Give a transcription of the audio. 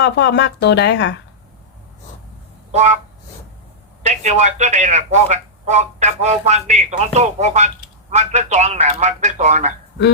พ่อมักตัวใดค่ะ พอ แจ็คจะว่าตัวใดล่ะพอกันพอแต่พอมักเลขสองโต้พอมักสักสองน่ะมักสักสองน่ะ